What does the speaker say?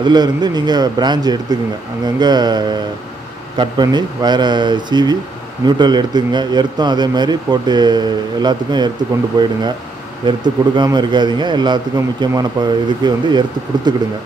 அதிலேருந்து நீங்கள் பிரான்ச் எடுத்துக்கோங்க. அங்கங்கே கட் பண்ணி வயரை சீவி நியூட்ரல் எடுத்துக்கோங்க. எர்த்தும் அதே மாதிரி போட்டு எல்லாத்துக்கும் எர்த்து கொண்டு போயிடுங்க. எர்த்து கொடுக்காம இருக்காதிங்க. எல்லாத்துக்கும் முக்கியமான இதுக்கு வந்து எர்த்து கொடுத்துக்கிடுங்க.